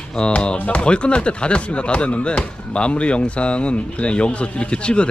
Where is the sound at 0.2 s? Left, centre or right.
Left.